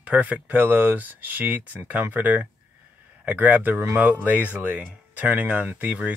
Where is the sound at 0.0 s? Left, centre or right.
Centre.